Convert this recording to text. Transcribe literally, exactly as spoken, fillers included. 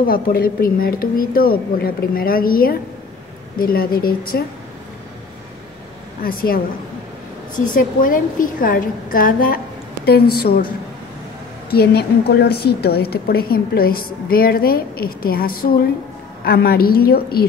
Va por el primer tubito o por la primera guía de la derecha hacia abajo. Si se pueden fijar, cada tensor tiene un colorcito. Este, por ejemplo, es verde, este es azul, amarillo y